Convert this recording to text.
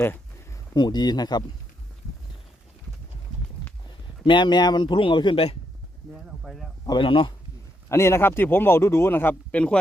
หูดีนะครับ แม่มันพลุงเอาไปขึ้นไป แม่เอาไปแล้ว เอาไปแล้วเนาะ อันนี้นะครับที่ผมบอกดูๆนะครับ เป็นควาย